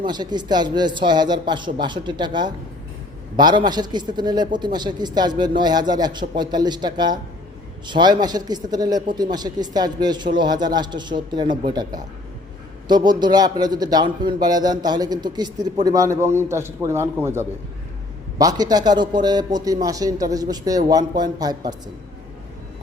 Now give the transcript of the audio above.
মাসে কিস্তি আসবে 6562 টাকা। 12 মাসের কিস্তিতে নিলে প্রতি মাসে কিস্তি আসবে 9145 টাকা। 6 মাসের কিস্তিতে নিলে প্রতি মাসে কিস্তি আসবে 16,893 টাকা। তো বন্ধুরা, আপনারা যদি ডাউন পেমেন্ট বাড়িয়ে দেন, তাহলে কিন্তু কিস্তির পরিমাণ এবং ইন্টারেস্টের পরিমাণ কমে যাবে। বাকি টাকার উপরে প্রতি মাসে ইন্টারেস্ট বসবে 1.5%।